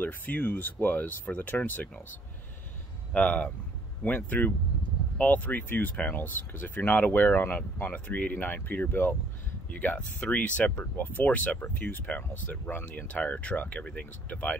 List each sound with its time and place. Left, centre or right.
0.0 s speech: left
3.1 s speech: centre